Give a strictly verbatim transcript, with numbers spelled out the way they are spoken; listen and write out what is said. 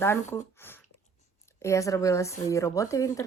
Сніданку. Я зробила свої роботи в інтернеті.